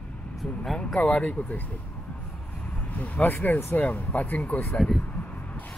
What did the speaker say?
なんか悪いことしてる。わしらそうやもん、パチンコしたり。